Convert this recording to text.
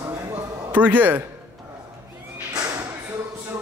Por quê?